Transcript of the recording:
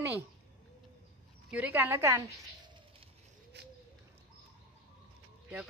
นี่ อยู่ด้วยกันแล้วกัน เดี๋ยว